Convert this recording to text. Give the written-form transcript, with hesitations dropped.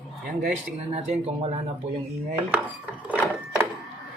Yan guys, tingnan natin kung wala na po yung ingay.